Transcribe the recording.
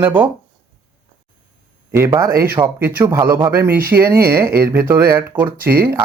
নেব। এবার এই সব কিছু ভালোভাবে মিশিয়ে নিয়ে এর ভেতরে অ্যাড করছি।